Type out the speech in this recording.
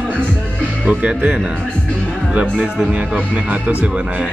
वो कहते हैं ना, रब ने इस दुनिया को अपने हाथों से बनाया।